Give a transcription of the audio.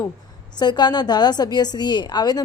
સરકારના ધારાસભ્યશ્રીએ આવેદન.